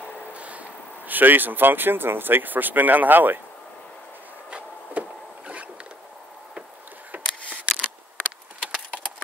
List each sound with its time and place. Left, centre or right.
0.3 s train: right
1.0 s speech: right
4.5 s a sound: right
7.1 s camera: right